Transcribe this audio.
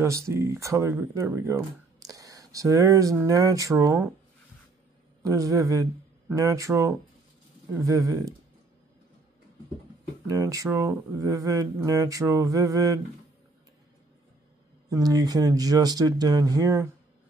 Adjust the color. There we go. So there's natural, there's vivid, natural, vivid, natural, vivid, natural, vivid. And then you can adjust it down here.